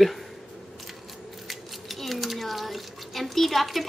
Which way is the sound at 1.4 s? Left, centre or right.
Centre.